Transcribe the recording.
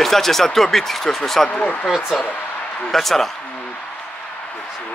Šta će sad to biti što smo sad? Ovo je pecara. Pecara.